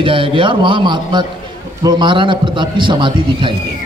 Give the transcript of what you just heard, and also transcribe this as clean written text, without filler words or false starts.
जाया गया और वहां महाराणा प्रताप की समाधि दिखाई गई।